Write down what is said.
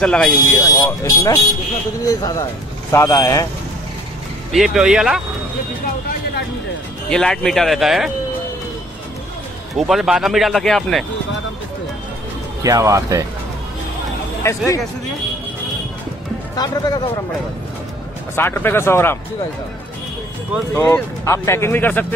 लगाई हुई है और इसमें कुछ नहीं, सादा है। सादा है। ये वाला? ये फीका होता है, ये लाइट मीठा है। ये लाइट मीठा रहता है। ऊपर से बादाम भी डाल रखे हैं आपने। बादाम पिस्ते। क्या बात है। इसकी कैसे दिए? 60 रुपए का 100 ग्राम पड़ेगा। 60 रुपए का 100 ग्राम। जी भाई साहब। तो आप पैकिंग भी कर सकते।